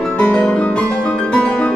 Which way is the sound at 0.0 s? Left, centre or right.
Centre.